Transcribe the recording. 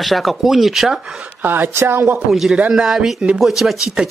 Ashaka kunyica cyangwa kungirira nabi, nibwo kiba.